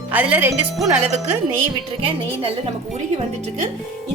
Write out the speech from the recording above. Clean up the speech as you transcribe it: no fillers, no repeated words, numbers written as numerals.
அதில் 2 ஸ்பூன் அளவுக்கு நெய் விட்டுருக்கேன். நெய் நல்லா நமக்கு உருகி வந்துட்டுருக்கு.